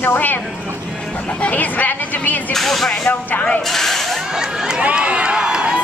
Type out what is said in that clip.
Know him. He's wanted to be in Cebu for a long time.